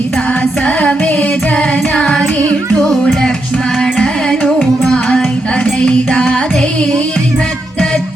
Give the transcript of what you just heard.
സീതാസമേതനായിട്ടു ലക്ഷ്മണനുമായി തഥൈതാതൈ.